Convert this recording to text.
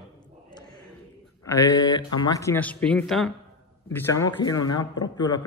A macchina spenta diciamo che non ha proprio la